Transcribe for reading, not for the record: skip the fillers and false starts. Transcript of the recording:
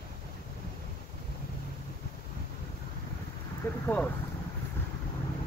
Getting close.